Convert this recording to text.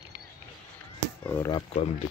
और आपको हम।